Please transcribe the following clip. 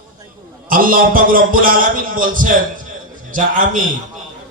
আল্লাহ পাক রব্বুল আলামিন বলছেন যে আমি